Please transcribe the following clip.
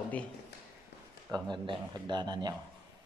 Ito, ang ganda ang hagdanan niya, oh.